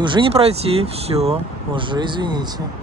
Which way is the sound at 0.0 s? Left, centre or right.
Centre.